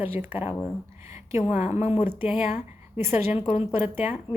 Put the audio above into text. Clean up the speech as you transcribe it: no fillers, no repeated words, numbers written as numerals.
विसर्जित करावं किंवा मग मूर्त्या ह्या विसर्जन करून परत त्या.